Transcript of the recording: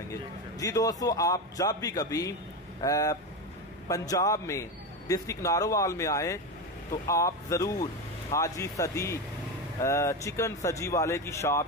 जी दोस्तों, आप जब भी कभी पंजाब में डिस्ट्रिक्ट नारोवाल में आए तो आप ज़रूर हाजी सदीक चिकन सजी वाले की शॉप।